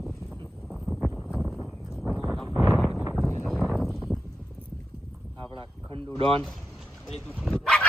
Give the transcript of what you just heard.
આપણા ખંડુ ડોન.